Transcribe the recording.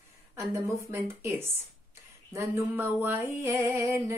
And the movement is Nanumawaye.